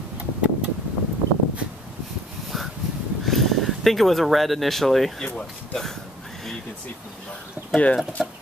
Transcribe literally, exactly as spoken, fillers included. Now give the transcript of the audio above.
I think it was a red initially. It was, definitely. I mean, you can see from the marker. Yeah.